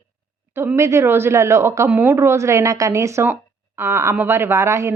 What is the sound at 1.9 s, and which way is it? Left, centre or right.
Speech, right.